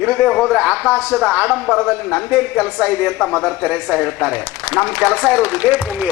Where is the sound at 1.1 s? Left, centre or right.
Centre.